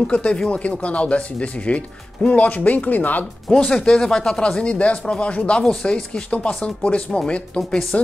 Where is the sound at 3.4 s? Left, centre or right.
Centre; by 7.8 s left.